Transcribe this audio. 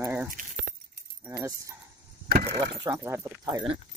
There. And then this is what left in the trunk because I had to put the tire in it.